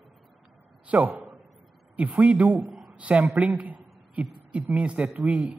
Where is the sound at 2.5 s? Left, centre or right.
Centre.